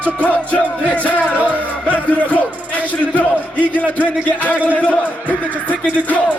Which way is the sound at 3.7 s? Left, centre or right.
Left.